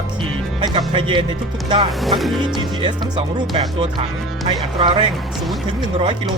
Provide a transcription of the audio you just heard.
ขี่ให้กับ Cayenne ในทุกๆ ด้าน ทั้งนี้ GTS ทั้ง 2 รูปแบบตัวถัง ให้อัตราเร่ง 0 ถึง 100 กิโล